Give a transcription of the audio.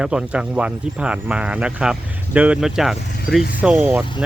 ตอนกลางวันที่ผ่านมานะครับ เดินมาจากรีสอร์ท